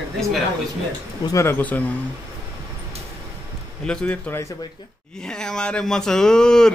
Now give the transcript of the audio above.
इसमें रखो, इसमें। उसमें रखो, उसमें। हेलो सुधीर, थोड़ा ऐसे बैठ के। ये हमारे मशहूर।